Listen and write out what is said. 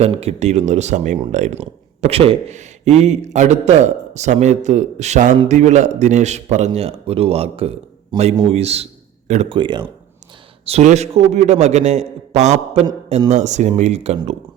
കിട്ടിയിരുന്നൊരു സമയമുണ്ടായിരുന്നു. പക്ഷേ ഈ അടുത്ത സമയത്ത് ശാന്തിവിള ദിനേശ് പറഞ്ഞ ഒരു വാക്ക് my movies എടുക്കുകയാണ്. സുരേഷ് ഗോപിയുടെ മകനെ പാപ്പൻ എന്ന സിനിമയിൽ കണ്ടു.